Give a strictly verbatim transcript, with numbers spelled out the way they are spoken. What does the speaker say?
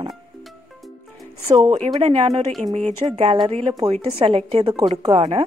So ഇവിടെ ഞാനൊരു image ഗാലറിയിൽ പോയിട്ട് സെലക്ട് ചെയ്ത് കൊടുക്കുകയാണ്.